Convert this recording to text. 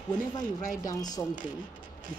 Whenever you write down something,